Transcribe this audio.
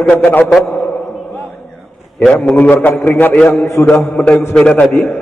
Meregangkan otot, ya, mengeluarkan keringat yang sudah mendayung sepeda tadi.